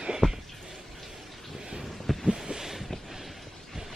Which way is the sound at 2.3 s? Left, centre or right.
Right.